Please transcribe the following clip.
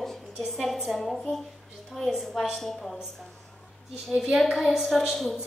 Gdzie serce mówi, że to jest właśnie Polska. Dzisiaj wielka jest rocznica.